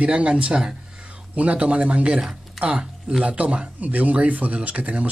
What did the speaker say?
Enganchar una toma de manguera a la toma de un grifo de los que tenemos.